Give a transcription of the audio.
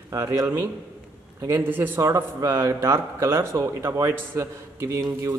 Realme. Again, this is sort of dark color, so it avoids giving you